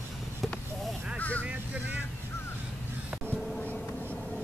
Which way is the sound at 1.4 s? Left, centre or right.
Centre.